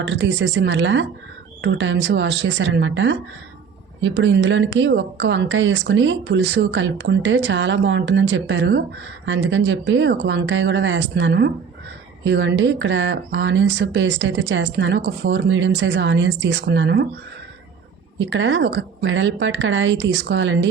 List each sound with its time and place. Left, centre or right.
0.0 s a woman's voice: right
18.2 s a woman's voice: right